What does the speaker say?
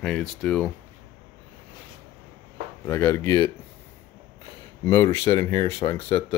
Painted still. But I got to get the motor set in here so I can set